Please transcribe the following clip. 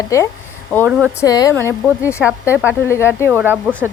ওর হচ্ছে মানে প্রতি সপ্তাহে পাটুলি ঘাটে ওর আব্বুর সাথে।